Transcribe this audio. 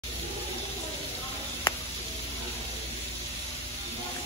(no speech)